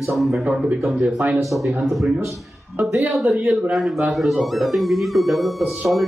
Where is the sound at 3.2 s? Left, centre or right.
Right.